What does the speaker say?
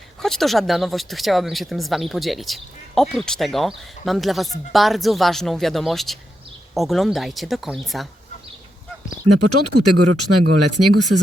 Choć to żadna nowość, to chciałabym się tym z Wami podzielić. Oprócz tego mam dla Was bardzo ważną wiadomość. Oglądajcie do końca. Na początku tegorocznego letniego sezonu.